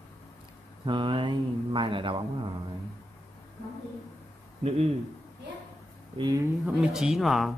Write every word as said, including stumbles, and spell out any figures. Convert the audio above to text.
Thôi, mai là đá bóng rồi. Bóng gì? Nữ. Thế á? Ừ, mười chín mà.